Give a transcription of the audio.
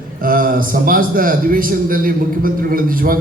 ಸಮಾಜದ ಅಧಿವೇಶನದಲ್ಲಿ ಮುಖ್ಯಮಂತ್ರಿಗಳು ನಿಜವಾಗ್ಲೂ.